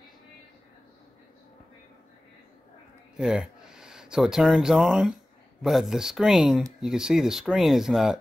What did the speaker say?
There. So it turns on, but the screen, you can see the screen is not